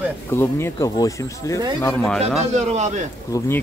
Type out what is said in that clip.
Клубника 80 лир, нормально. Клубника.